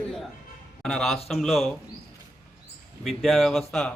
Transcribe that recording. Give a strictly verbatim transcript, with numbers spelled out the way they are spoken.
మన రాష్ట్రంలో విద్యా వ్యవస్థ.